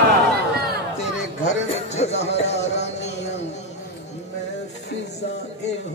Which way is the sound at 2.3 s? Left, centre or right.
Left.